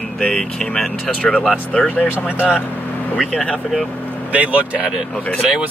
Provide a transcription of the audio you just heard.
They came out and test drove it last Thursday or something like that, a week and a half ago. They looked at it. Okay. Today was